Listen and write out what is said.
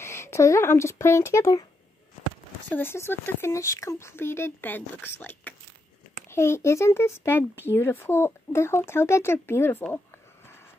So yeah, I'm just putting it together. So this is what the finished completed bed looks like. Hey, isn't this bed beautiful? The hotel beds are beautiful.